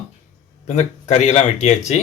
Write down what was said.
இப்போ இந்த கறியெல்லாம் வெட்டியாச்சு.